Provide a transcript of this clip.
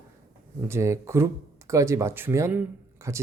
이제 그룹까지 맞추면 같이.